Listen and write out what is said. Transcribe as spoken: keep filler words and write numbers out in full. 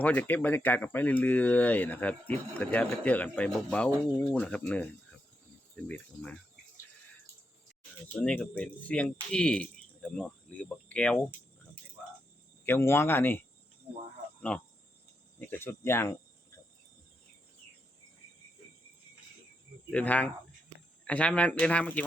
เขาจะเก็บบรรยากาศกันไปเรื่อยๆนะครับจิบกระจายกระเจอกันไปเบาๆนะครับเนื้อครับเป็นเบ็ดออกมา เอ่อส่วนนี้ก็เป็นเสียงจี้นะครับเนาะหรือบักแก้วนะครับแก้วงวงอ่ะนี่ เนาะ นี่ก็ชุดย่างครับ เดินทาง อาจารย์มาเดินทางมากี่